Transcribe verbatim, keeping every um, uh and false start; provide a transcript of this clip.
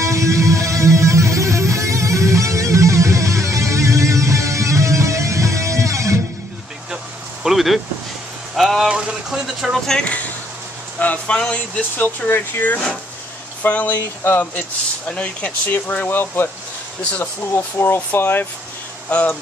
What do we do? Uh, we're gonna clean the turtle tank. Uh, finally, this filter right here. Finally, um, it's, I know you can't see it very well, but this is a Fluval four oh five. Um,